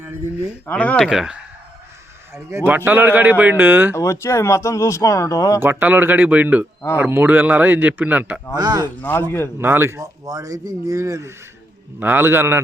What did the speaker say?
అడిగింది. ఇంటికా గొట్టాలోడి కాడికి పోయిండు. వచ్చి అవి మొత్తం చూసుకున్నాడు. గొట్టాలోడి కాడికి పోయిండు. వాడు 3,500 ఏం చెప్పిండంట. నాలుగేది. నాలుగు. వాడైతే ఇంకేం లేదు. 4 అన్న.